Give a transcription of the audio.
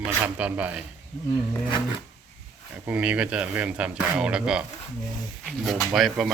มาทำตอนบ่าย แม่น พรุ่งนี้ก็จะเริ่มทำเช้าแล้วก็ แม่น บ่มไว้ประมาณ